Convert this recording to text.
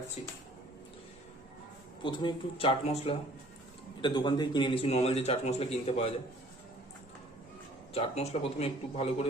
প্রথমে একটু চাট মশলা, এটা দোকান থেকে কিনে এনেছি, নর্মাল যে চাট মশলা কিনতে পাওয়া যায়। চাট মশলা প্রথমে একটু ভালো করে।